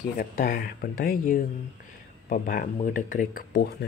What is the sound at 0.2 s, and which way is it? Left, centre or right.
Speech, left.